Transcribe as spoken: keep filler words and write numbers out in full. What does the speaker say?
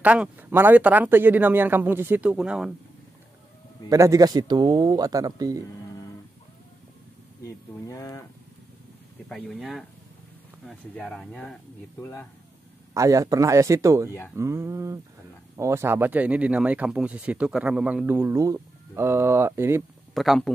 Kang, manawi terang teu ieu dinamian Kampung Cisitu kunaon? Pedah jiga situ atanapi Hmm, itunya di payunnya eh, sejarahnya gitulah. Aya, pernah aya situ. Iya. Hmm. Pernah. Oh, sahabat ya, ini dinamai Kampung Cisitu karena memang dulu eh, ini perkampungan.